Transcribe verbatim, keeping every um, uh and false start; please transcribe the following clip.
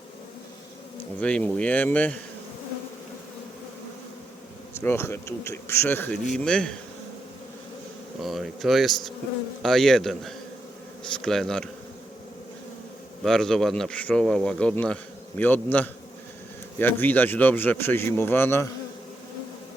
Wyjmujemy. Trochę tutaj przechylimy. Oj, to jest A jeden Sklenar. Bardzo ładna pszczoła, łagodna, miodna. Jak widać, dobrze przezimowana.